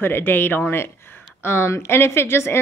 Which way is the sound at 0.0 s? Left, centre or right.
Left.